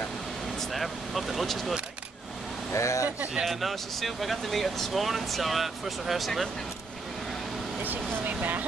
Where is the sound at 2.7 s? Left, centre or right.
Left.